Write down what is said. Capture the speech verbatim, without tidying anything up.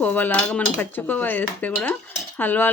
కోవాలాగా మనం పచ్చి కోవా వేస్తే కూడా హల్వా.